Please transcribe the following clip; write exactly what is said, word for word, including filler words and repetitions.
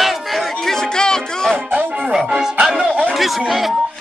Keyshia Cole cool. Oh, Oprah. I know Oprah cool.